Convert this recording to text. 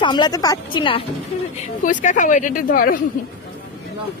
সামলাতে পারছি না, ফুচকা খাবো, এটা একটু ধরো।